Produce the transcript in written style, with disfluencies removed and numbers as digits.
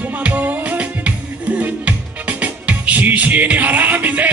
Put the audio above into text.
Shiishiini hara mize.